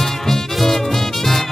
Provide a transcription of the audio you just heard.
(no speech)